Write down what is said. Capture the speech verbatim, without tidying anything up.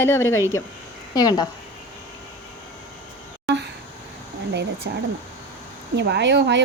അവർ കഴിക്കും. ഏ കണ്ടോ, വേണ്ട, ഇത് ചാടുന്നു. ഇനി വായോ വായോ.